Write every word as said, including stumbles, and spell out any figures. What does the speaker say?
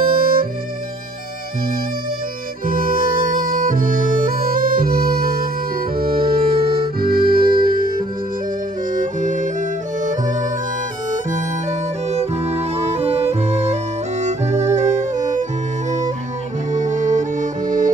(no speech)